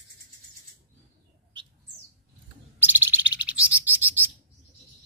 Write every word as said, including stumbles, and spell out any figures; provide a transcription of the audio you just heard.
(no speech)